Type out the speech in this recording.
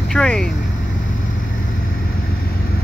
Train.